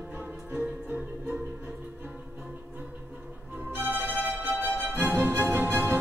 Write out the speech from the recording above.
(no speech)